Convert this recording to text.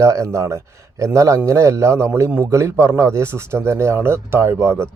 എന്നാണ്. എന്നാൽ അങ്ങനെയല്ല, നമ്മൾ ഈ മുകളിൽ പറഞ്ഞ അതേ സിസ്റ്റം തന്നെയാണ് താഴ്ഭാഗത്ത്.